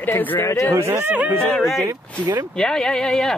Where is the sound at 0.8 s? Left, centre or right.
Right.